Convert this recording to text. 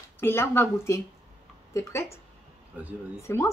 Et là, on va goûter. T'es prête? Vas-y, vas-y. C'est moi.